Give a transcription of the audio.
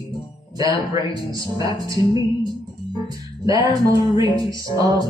That brings back to me memories of.